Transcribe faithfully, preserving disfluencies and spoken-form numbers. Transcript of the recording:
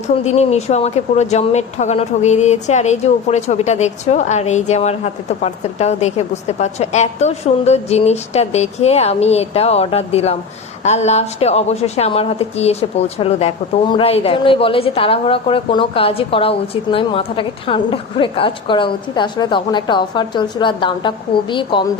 প্রথম দিনই মিশো আমাকে পুরো জম্মের ঠগানো ঠগিয়ে দিয়েছে। আর এই যে উপরে ছবিটা দেখছো, আর এই যে আমার হাতে তো পার্সেলটাও দেখে বুঝতে পারছো, এত সুন্দর জিনিসটা দেখে আমি এটা অর্ডার দিলাম। আর লাস্টে অবশেষে আমার হাতে কি এসে পৌঁছালো দেখো, তোমরাই দেখো। জন্যই বলে যে তাড়াহুড়া করে কোনো কাজই করা উচিত নয়, মাথাটাকে ঠান্ডা করে কাজ করা উচিত। আসলে তখন একটা অফার চলছিল আর দামটা খুবই কম।